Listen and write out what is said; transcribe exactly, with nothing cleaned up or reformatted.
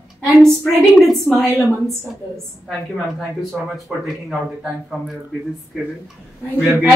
And spreading that smile amongst others. Thank you, ma'am. Thank you so much for taking out the time from your busy schedule. We Thank you. are.